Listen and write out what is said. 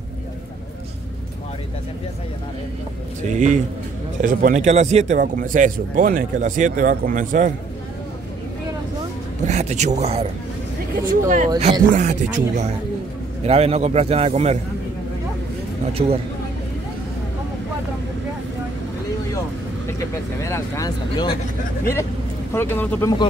Ahorita se empieza a llenar esto. Sí, se supone que a las 7 va a comenzar. Se supone que a las 7 va a comenzar. Apúrate, Chugar. Apúrate, Chugar. Mira, ve, no compraste nada de comer. No, Chugar. Como 4 hamburguesas. ¿Qué le digo yo? El que persevera alcanza, yo. Mire, solo que no nos topemos con